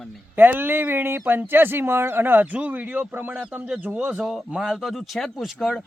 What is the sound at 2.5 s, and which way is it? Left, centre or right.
Speech, right.